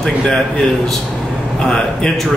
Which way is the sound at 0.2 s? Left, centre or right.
Centre.